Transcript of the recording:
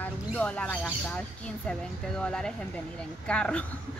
$1 a gastar 15, 20 dólares en venir en carro.